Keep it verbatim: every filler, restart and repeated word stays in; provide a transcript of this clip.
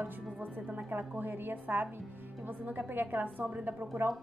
Tipo, você tá naquela correria, sabe? E você não quer pegar aquela sombra e ainda procurar um